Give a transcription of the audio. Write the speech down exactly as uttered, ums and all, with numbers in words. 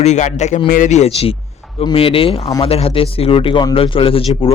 গার্ডটাকে মেরে দিয়েছি। তো মেরে আমাদের হাতে সিকিউরিটি কন্ট্রোল চলে এসেছে পুরো।